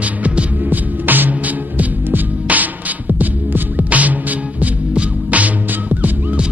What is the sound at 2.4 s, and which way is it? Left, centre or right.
Music, right.